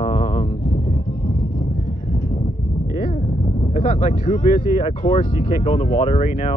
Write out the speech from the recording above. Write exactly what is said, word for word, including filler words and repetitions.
Um, yeah, it's not like too busy. Of course, you can't go in the water right now.